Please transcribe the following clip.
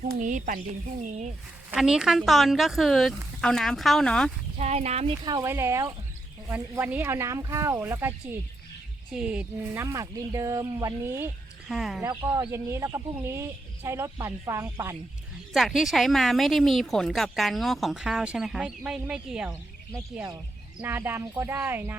พรุ่งนี้ปั่นดินพรุ่งนี้ อันนี้ขั้นตอนก็คือเอาน้ำเข้าเนาะ ใช่น้ำนี่เข้าไว้แล้ว วันนี้เอาน้ำเข้าแล้วก็ฉีดน้ำหมักดินเดิมวันนี้ ค่ะ แล้วก็เย็นนี้แล้วก็พรุ่งนี้ใช้รถปั่นฟางปั่น จากที่ใช้มาไม่ได้มีผลกับการงอกของข้าวใช่ไหมคะ ไม่เกี่ยว ไม่เกี่ยว นาดำก็ได้นา